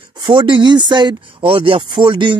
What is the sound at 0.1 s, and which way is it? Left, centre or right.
Speech, centre.